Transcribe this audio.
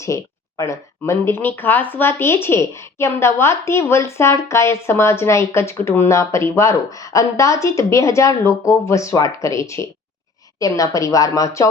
છે. પણ મંદિરની ખાસ વાત એ છે કે અમદાવાદથી વલસાડ કાયસ્થ સમાજના એક જ કુટુંબના પરિવારો અંદાજિત 2000 લોકો વસવાટ કરે છે. તેમના પરિવારમાં.